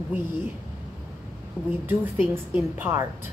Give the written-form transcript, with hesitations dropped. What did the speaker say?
We do things in part.